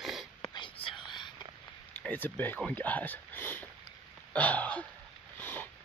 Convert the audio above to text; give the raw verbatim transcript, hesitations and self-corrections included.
It's a big one, guys. Oh.